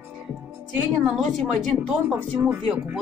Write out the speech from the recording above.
Тени наносим один тон по всему веку.